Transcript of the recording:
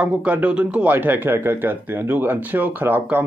को कर रहे हो तो इनको white hat hacker कहते हैं। जो अच्छे और ख़राब काम।